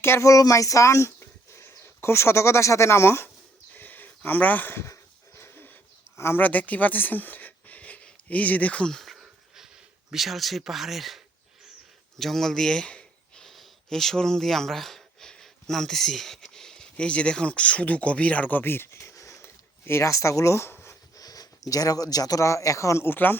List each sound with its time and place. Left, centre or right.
0.0 s speech: left
3.8 s a sound: left
6.1 s speech: left
6.4 s speech: centre
9.1 s a sound: centre
10.1 s speech: centre
12.2 s speech: centre; by 20.9 s left
21.2 s a sound: left
21.7 s speech: left
23.0 s speech: left